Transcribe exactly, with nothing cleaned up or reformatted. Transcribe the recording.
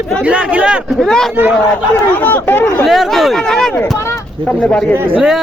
Clear, clear. Player কই? সামনে বাড়িয়ে দিলেন। প্লেয়ার।